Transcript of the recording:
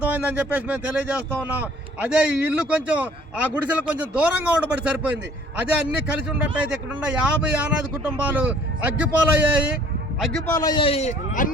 అయిందని చెప్పేసి మేము తెలియజేస్తా ఉన్నాం. అదే ఈ ఇల్లు కొంచెం ఆ గుడిసెలు కొంచెం దూరంగా ఉండబడి సరిపోయింది. అదే అన్ని కలిసి ఉన్నట్టయితే ఇక్కడ ఉన్న 50 యానాది కుటుంబాలు అగ్గిపాలయ్యాయి.